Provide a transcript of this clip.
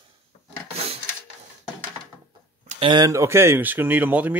And okay, you're just going to need a multimeter.